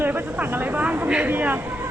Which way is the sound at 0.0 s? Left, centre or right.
Right.